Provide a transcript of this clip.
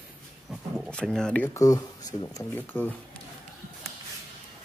Bộ phanh đĩa cơ, sử dụng phanh đĩa cơ.